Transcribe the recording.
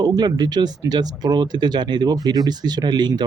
ওগুলোর details just পরবর্তীতে জানিয়ে দেবো, ভিডিও ডিসক্রিপশনে লিঙ্ক দেওয়া।